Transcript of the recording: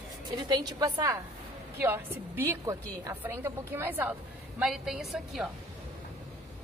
Ele tem tipo essa, aqui ó, esse bico aqui. A frente é um pouquinho mais alta. Mas ele tem isso aqui, ó.